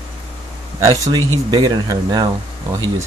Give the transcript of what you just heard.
Actually, he's bigger than her now. Well, he is.